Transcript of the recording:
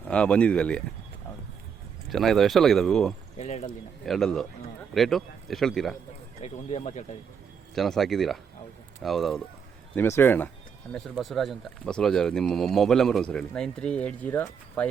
ಹಾಂ, ಬಂದಿದ್ವಿ ಅಲ್ಲಿ. ಹೌದು. ಚೆನ್ನಾಗಿದ್ದಾವೆ. ಎಷ್ಟೆಲ್ಲಾಗಿದ್ದಾವೆ ಇವು? ಎರಡೆರಡಲ್ಲಿನ. ಎರಡಲ್ದು. ರೇಟು ಎಷ್ಟು ಹೇಳ್ತೀರಾ? ರೇಟ್ 1.80 ಹೇಳ್ತಾ ಇದ್ದೀವಿ. ಚೆನ್ನಾಗಿ ಸಾಕಿದ್ದೀರಾ? ಹೌದು. ಹೌದೌದು. ನಿಮ್ಮ ಹೆಸರು ಹೇಳೋಣ. ನಮ್ಮ ಹೆಸರು ಬಸವರಾಜ್ ಅಂತ. ಬಸವರಾಜ್ ಅವರು. ನಿಮ್ಮ ಮೊಬೈಲ್ ನಂಬರ್ ಒಂದು ಸರಿ ಹೇಳಿ. 93805.